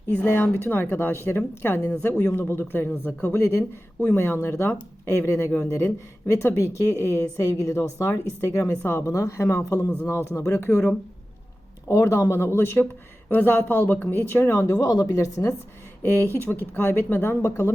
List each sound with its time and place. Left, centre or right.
0.3 s speech: left
16.0 s speech: left